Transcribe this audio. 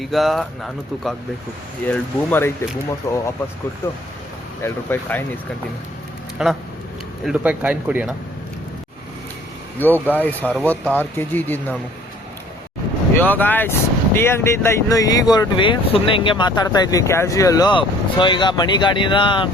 ಈಗ ನಾನು ತೂಕ ಹಾಕಬೇಕು. ಎರಡು ಬೂಮರ್ ಐತೆ, ಬೂಮರ್ ವಾಪಸ್ ಕೊಟ್ಟು 2 ರೂಪಾಯಿ ಕಾಯಿನ್ ಇಸ್ಕೊಂತೀನಿ. ಅಣ್ಣ, 2 ರೂಪಾಯಿ ಕಾಯಿನ್ ಕೊಡಿ ಅಣ್ಣ. ಯೋ ಗಾಯ್ಸ್, 66 ಕೆಜಿ ಇದ್ದೀನಿ ನಾನು. ಯೋ ಗಾಯ್ಸ್, ಟೀ ಅಂಗಡಿಯಿಂದ ಇನ್ನೂ ಈಗ ಹೊರಟ್ವಿ. ಸುಮ್ಮನೆ ಹಿಂಗೆ ಮಾತಾಡ್ತಾ ಇದ್ವಿ ಕ್ಯಾಶುಯಲ್ಲು. ಸೊ ಈಗ ಮಣಿ ಗಾಡಿನ.